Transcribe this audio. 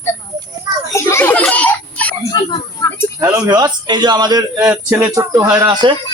Hello viewers, এই যে আমাদের ছেলে ছোট্ট ভাইরা আছে।